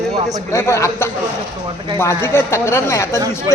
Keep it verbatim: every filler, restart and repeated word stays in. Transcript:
नाही, पण आता माझी काही तक्रार नाही, आता दिसतंय.